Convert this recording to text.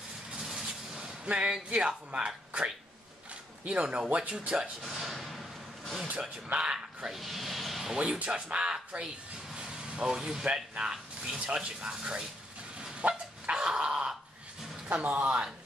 Man, get off of my crate. You don't know what you touching. You touching my crate. And when you touch my crate, oh, you better not be touching my crate. What the? Ah! Come on.